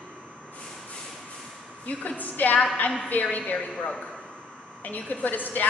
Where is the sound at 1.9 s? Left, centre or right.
Left.